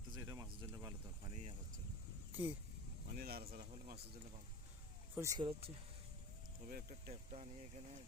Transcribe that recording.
এটা মাছের জন্য ভালো তো, পানি ইয়া হচ্ছে। কি? পানি লাড়াচাড়া হলে মাছের জন্য ভালো। পরিষ্কার হচ্ছে। তবে একটা ট্যাপটা আনিয়ে এখানে।